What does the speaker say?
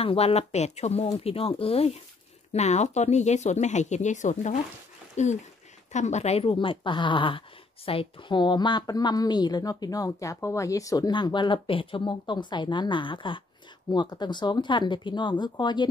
นั่งวันละ 8 ชั่วโมงพี่น้องเอ้ย หนาว ตอนนี้ยายสนไม่ให้เห็นยายสนดอก ทำอะไรรู้ไหมป่า ใส่ห่อมาเป็นมัมมี่เลยเนาะพี่น้องจ๋า เพราะว่ายายสนนั่งวันละ 8 ชั่วโมงต้องใส่หนาๆ ค่ะ หมวกก็ตั้งสองชั้นเลยพี่น้องเอ้ย คอเย็น